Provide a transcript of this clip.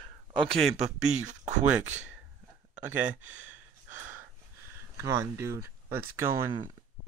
Okay, but be quick. Okay. Come on, dude. Let's go and.